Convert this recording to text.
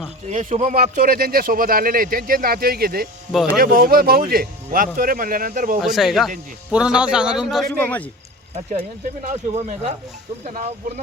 हे शुभम वाघचौरे त्यांच्या सोबत आलेले आहे, त्यांचे नातेवाईक येते. म्हणजे भाऊ भाऊचे वाघचौरे म्हणल्यानंतर भाऊ असं आहे का? त्यांची. पूर्ण नाव सांगा तुमचं. शुभमाजी. अच्छा, यांचं बी नाव शुभम आहे का? तुमचं नाव पूर्ण?